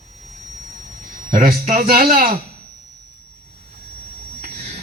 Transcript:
रस्ता झाला.